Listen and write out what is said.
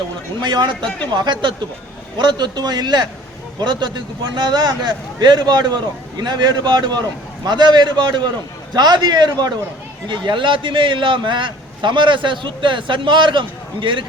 உண்மையான தத்துவம் அகத்தத்துவம், புறத்தத்துவம் இல்லை. புறத்தத்துவத்துக்கு போனாதான் அங்க வேறுபாடு வரும், இன வேறுபாடு வரும், மத வேறுபாடு வரும், ஜாதி வேறுபாடு வரும். இங்க எல்லாத்தையுமே இல்லாம சமரச சுத்த சன்மார்க்கம் இங்க இருக்கு.